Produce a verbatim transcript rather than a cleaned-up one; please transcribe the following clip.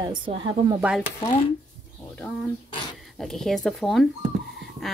So I have a mobile phone. Hold on. Okay, here's the phone.